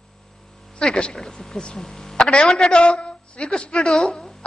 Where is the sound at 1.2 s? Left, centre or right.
Centre.